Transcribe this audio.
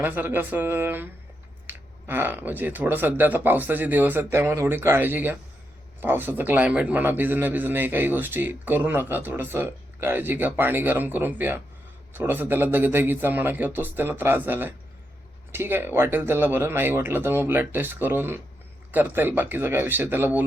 सांगण्यासारखं असं, हां, म्हणजे थोडं सध्या आता पावसाचे दिवस आहेत, त्यामुळे थोडी काळजी घ्या. पावसाचं क्लायमेट म्हणा, भिजणं भिजणं हे काही गोष्टी करू नका. थोडंसं काळजी घ्या, पाणी गरम करून प्या. थोडंसं त्याला दगदगीचा म्हणा किंवा तोच त्याला त्रास झाला आहे. ठीक आहे, वाटेल त्याला बरं, नाही वाटलं तर मग ब्लड टेस्ट करून करता येईल. बाकीचा काय विषय त्याला बोलू.